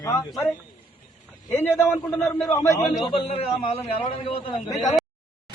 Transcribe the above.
మరి ఏం చేద్దాం అనుకుంటున్నారు మీరు? అమాయకులని? లోపల ఉన్నారు కదా, వాళ్ళని కలవడానికి పోతున్నాం.